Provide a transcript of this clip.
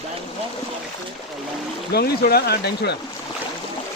লংলি ছড়া আর ড্যাংছড়া।